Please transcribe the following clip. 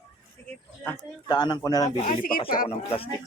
Sige po. Ah, daanan ko na lang, bibili pa kasi ako ng plastic.